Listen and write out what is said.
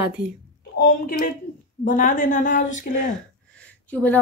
थी। तो ओम के लिए बना देना ना आज उसके लिए। क्यों बना?